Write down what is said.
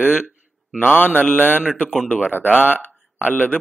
நான் அல்லன்னுட்டு கொண்டு வரதா, அல்லது